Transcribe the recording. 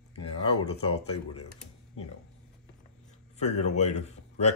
Now, I would have thought they would have, you know, figured a way to